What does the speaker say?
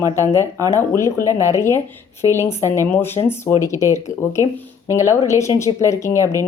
மாட்டாங்க. ஆனால் உள்ளுக்குள்ளே நிறைய feelings and emotions ஓடிக்கிட்டே இருக்குது. ஓகே, நீங்கள் லவ் ரிலேஷன்ஷிப்பில் இருக்கீங்க அப்படின்னா.